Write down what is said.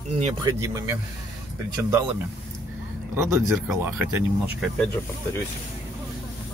Необходимыми причиндалами. Радуют зеркала, хотя немножко, опять же, повторюсь.